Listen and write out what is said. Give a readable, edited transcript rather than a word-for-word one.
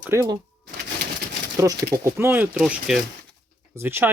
Крило. Трошки покупною, трошки звичайною.